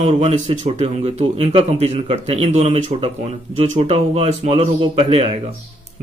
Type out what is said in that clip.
और 1 इससे छोटे होंगे, तो इनका कंपैरिजन करते हैं, इन दोनों में छोटा कौन है, जो छोटा होगा स्मॉलर होगा वो पहले आएगा।